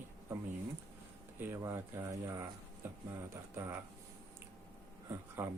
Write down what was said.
smiṃ devakāyā samāgatā,